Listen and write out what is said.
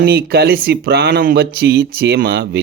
కలిసి ప్రాణం వచ్చి చీమ.